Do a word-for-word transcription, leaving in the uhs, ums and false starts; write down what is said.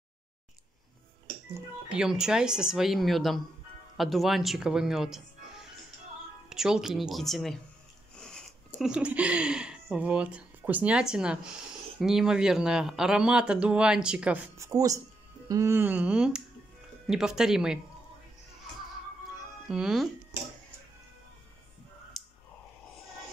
Пьем чай со своим медом. Одуванчиковый мед. Пчелки Никитины. Вот. Вкуснятина неимоверная. Аромат одуванчиков. Вкус м-м-м. Неповторимый. М-м.